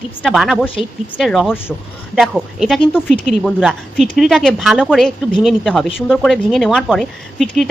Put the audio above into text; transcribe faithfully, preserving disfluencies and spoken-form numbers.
টিপসটা বানাবো সেই টিপসটার রহস্য। দেখো, এটা কিন্তু ফিটকিরি বন্ধুরা। ফিটকিরিটাকে ভালো করে একটু ভেঙে নিতে হবে। সুন্দর করে ভেঙে নেওয়ার পরে ফিটকিরিটা।